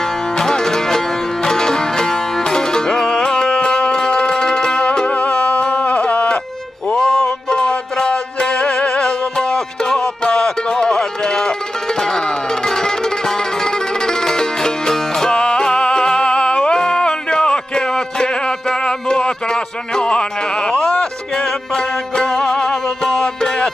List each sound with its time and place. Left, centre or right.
0.4 s music: centre
6.9 s music: centre